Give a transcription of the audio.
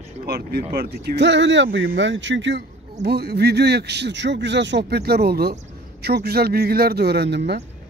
Part 1, part 2. Tabii öyle yapayım ben. Çünkü bu video yakışır. Çok güzel sohbetler oldu. Çok güzel bilgiler de öğrendim ben.